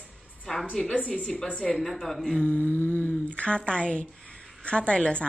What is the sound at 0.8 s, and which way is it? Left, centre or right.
Speech, left.